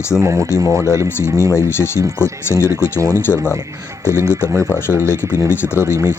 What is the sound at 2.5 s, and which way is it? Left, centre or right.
Speech, left.